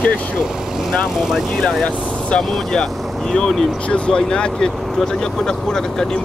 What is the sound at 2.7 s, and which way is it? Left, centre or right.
Speech, centre.